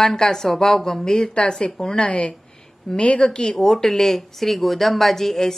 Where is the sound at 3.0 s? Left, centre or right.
Left; by 4.2 s centre.